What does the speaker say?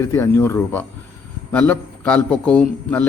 500 രൂപ. നല്ല കാൽപ്പൊക്കവും നല്ല